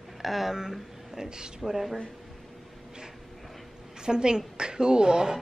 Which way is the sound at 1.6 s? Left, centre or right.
Centre.